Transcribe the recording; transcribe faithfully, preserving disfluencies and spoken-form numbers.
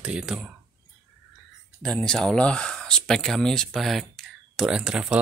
Seperti itu. Dan insya Allah spek kami, spek tour and travel.